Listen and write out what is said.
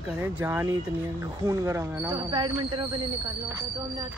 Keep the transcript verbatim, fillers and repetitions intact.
करें, जान ही इतनी है, खून गर्म है ना। तो बैडमिंटन में पहले निकालना होता है, तो हमने आज।